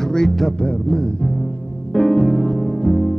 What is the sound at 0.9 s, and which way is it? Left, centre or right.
Speech, centre.